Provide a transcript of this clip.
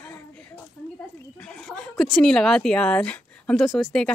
कुछ नहीं लगाती यार, हम तो सोचते हैं।